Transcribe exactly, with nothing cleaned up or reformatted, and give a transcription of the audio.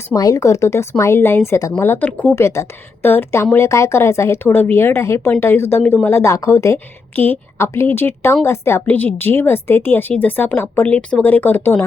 Smile करतो त्या smile lines येतात. मला तर खूप येतात. तर त्यामुळे काय करायचं आहे, थोडं वियर्ड आहे पण तरीसुद्धा मी तुम्हाला दाखवते की आपली जी टंग असते, आपली जी जीभ असते, ती अशी जसं आपण अप्पर लिप्स वगैरे करतो ना.